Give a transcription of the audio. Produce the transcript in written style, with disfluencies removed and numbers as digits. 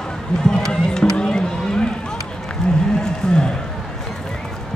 The buses will load and leave as necessary.